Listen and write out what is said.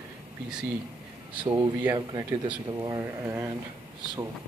PC. So we have connected this with the wire, and so.